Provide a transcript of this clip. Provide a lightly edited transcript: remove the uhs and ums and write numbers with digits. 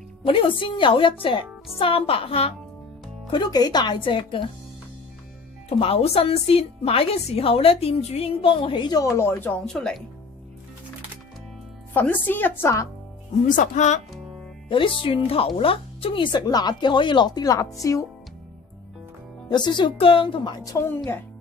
我呢度先有一隻300克，佢都幾大隻㗎，同埋好新鮮。買嘅時候呢，店主已經幫我起咗個內臟出嚟。粉絲一紮50克，有啲蒜頭啦，中意食辣嘅可以落啲辣椒，有少少薑同埋蔥嘅。